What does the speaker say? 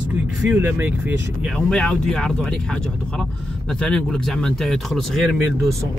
يكفي ولا ما يكفيش؟ يعني هما يعاودوا يعرضوا عليك حاجة واحدة أخرى، مثلا يقول لك زعما انت تخلص غير 1200.